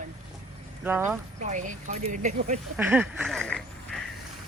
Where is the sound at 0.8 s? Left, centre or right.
Centre.